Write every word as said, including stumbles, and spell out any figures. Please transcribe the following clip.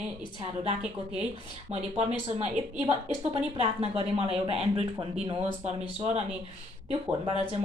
इच्छाहरू राखेको थिएँ। मैले परमेश्वरमा यस्तो पनि प्रार्थना गरेँ, मलाई एउटा एन्ड्रोइड फोन दिनुहोस् परमेश्वर, अनि त्यो फोनबाट चाहिँ।